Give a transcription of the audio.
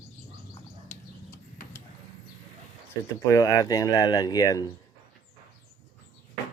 So ito po yung ating lalagyan.